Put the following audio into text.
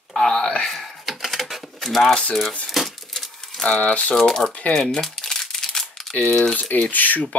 Massive. So our pin is a Chewbacca.